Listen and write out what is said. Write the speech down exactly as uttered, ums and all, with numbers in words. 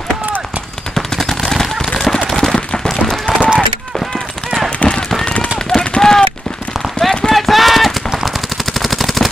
Back red's hot!